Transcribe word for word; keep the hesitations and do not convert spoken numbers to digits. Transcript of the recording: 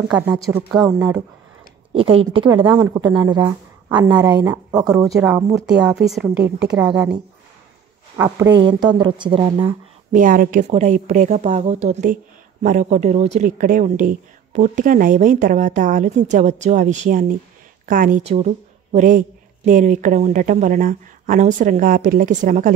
కన్నా చురుగ్గా ఉన్నాడు. ఇక ఇంటికి వెళదామనుకుంటున్నానురా అన్నారాయన ఒకరోజు రామ్మూర్తి ఆఫీసు నుండి ఇంటికి రాగానే. అప్పుడే ఏం తొందర వచ్చిందిరా అన్న, మీ ఆరోగ్యం కూడా ఇప్పుడేగా బాగవుతోంది. మరో కొన్ని రోజులు ఇక్కడే ఉండి పూర్తిగా నయమైన తర్వాత ఆలోచించవచ్చు ఆ విషయాన్ని. కానీ చూడు ఒరేయ్, నేను ఇక్కడ ఉండటం వలన అనవసరంగా ఆ పిల్లకి శ్రమ కలి.